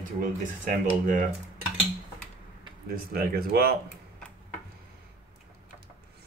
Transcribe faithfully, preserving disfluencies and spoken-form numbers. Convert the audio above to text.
We'll disassemble the this leg as well.